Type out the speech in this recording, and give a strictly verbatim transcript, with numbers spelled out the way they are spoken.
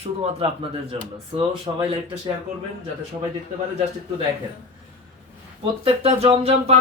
শুধুমাত্র আপনাদের জন্য। সো সবাই লাইভটা শেয়ার করবেন যাতে সবাই দেখতে পারে। জাস্ট একটু দেখেন, প্রত্যেকটা জমজম।